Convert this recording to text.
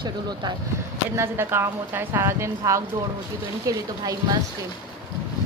Schedule होता है, इतना ज़्यादा काम होता है, सारा दिन भाग दौड़ होती है, तो इनके लिए तो भाई मस्त है।